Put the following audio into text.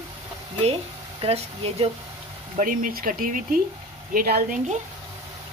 ये क्रश, ये जो बड़ी मिर्च कटी हुई थी ये डाल देंगे।